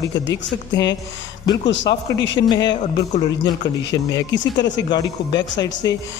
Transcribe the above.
का देख सकते हैं, बिल्कुल साफ कंडीशन में है और बिल्कुल ओरिजिनल कंडीशन में है। किसी तरह से गाड़ी को बैक साइड से